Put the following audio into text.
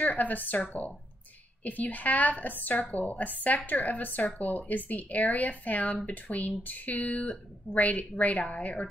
Of a circle. If you have a circle, a sector of a circle is the area found between two radii or